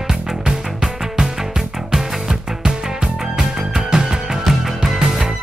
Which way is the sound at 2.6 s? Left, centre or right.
Right.